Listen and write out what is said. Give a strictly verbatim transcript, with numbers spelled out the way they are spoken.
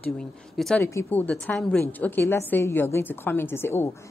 Doing. You tell the people the time range. Okay, let's say you are going to come in to say, oh,